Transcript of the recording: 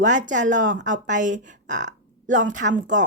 ว่าจะลองเอาไป ลองทำก่อน